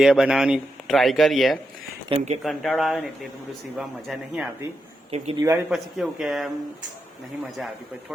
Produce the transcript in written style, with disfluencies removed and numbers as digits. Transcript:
બનાવવાની ટ્રાય કરીએ, કેમ કે કંટાળો આવે ને એટલે એટલું બધું સીવવા મજા નહીં આવતી. કેમ કે દિવાળી પછી કેવું કે એમ નહીં મજા આવતી. પછી.